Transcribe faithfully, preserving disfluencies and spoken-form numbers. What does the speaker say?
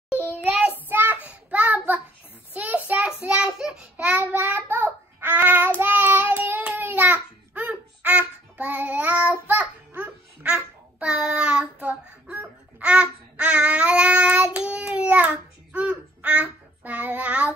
Baba, Hallelujah. Mm, ah, ba, mm, ah, ba, mm, ah, hallelujah. Mm, ah, ba.